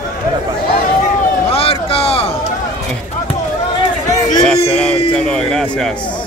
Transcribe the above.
Marca. Gracias, brother, gracias.